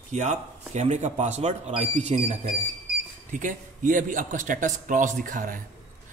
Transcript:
कि आप कैमरे का पासवर्ड और आईपी चेंज ना करें, ठीक है। ये अभी आपका स्टेटस क्रॉस दिखा रहा है।